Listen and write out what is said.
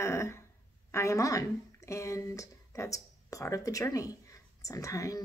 I am on, and that's part of the journey. Sometimes.